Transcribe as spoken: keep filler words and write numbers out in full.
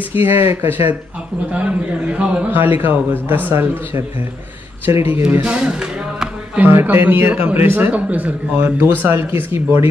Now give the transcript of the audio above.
इसकी है शायद आपको बताया, लिखा होगा। हाँ लिखा होगा, दस साल शायद है। चलिए ठीक है भैया। हाँ, ten year compressor compressor और दो साल की इसकी बॉडी।